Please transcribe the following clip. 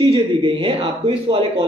चीजें दी गई हैं। आपको इस वाले कॉलम।